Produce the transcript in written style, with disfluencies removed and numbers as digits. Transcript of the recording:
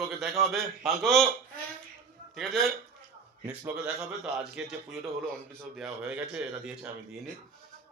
ব্লগে দেখা হবে। পাঙ্কু, ঠিক আছে, নেক্সট ব্লগে দেখা হবে। তো আজকের যে পুজোটা হলো, অঞ্জলি সব দেওয়া হয়ে গেছে, এরা দিয়েছে, আমি দিইনি।